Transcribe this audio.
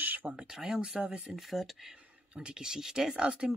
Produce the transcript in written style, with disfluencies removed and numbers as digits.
Vom Betreuungsservice in Fürth. Und die Geschichte ist aus dem